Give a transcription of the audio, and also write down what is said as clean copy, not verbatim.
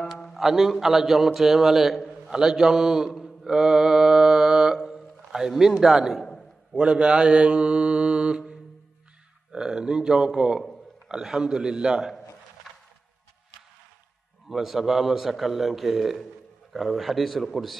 aniŋ a la joŋo teema le, a la joŋ, a ye miŋ daani, wo le be a yeŋ. Niŋ joŋo ko, alhamdulillah, Mansa baa, Mansa kallankee, ka hadiisul qudsi.